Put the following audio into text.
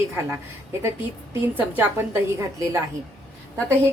घाला. हे तर 3 चमचे आपण दही घातलेलं आहे. तर आता हे.